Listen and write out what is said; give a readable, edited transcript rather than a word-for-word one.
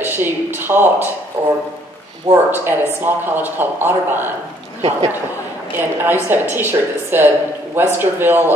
She taught or worked at a small college called Otterbein College. And I used to have a T-shirt that said, Westerville